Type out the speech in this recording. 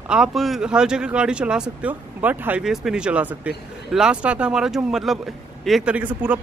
आप हर जगह गाड़ी चला सकते हो बट हाईवेज पे नहीं चला सकते। लास्ट आता है हमारा जो मतलब एक तरीके से पूरा।